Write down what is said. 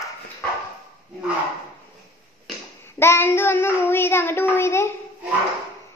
ദാ ഒന്ന് മൂവ് ചെയ്ത് അങ്ങോട്ട് മൂവ് ചെയ്ത്.